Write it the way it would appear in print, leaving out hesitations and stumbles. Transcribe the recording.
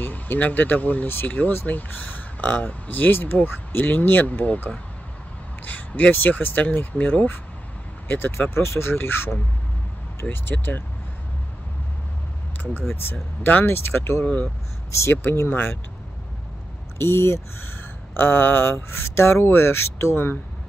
Иногда довольно серьезный. Есть Бог или нет Бога? Для всех остальных миров этот вопрос уже решен. То есть это, как говорится, данность, которую все понимают. И второе, что